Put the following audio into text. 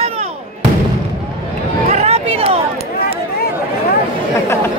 ¡Más rápido!